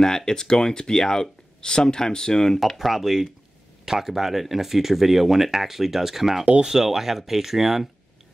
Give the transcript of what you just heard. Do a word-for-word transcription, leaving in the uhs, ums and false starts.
That it's going to be out sometime soon. I'll probably talk about it in a future video when it actually does come out. Also, I have a Patreon.